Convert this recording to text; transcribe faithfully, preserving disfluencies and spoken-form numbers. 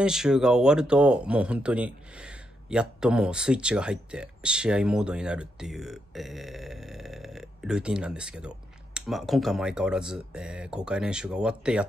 練習が終わると、もう本当にやっともうスイッチが入って試合モードになるっていう、えー、ルーティンなんですけど、まあ、今回も相変わらず、えー、公開練習が終わってやっ